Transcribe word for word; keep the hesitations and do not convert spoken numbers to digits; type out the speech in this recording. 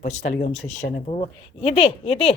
Почтальонши ще не було. Іди, іди.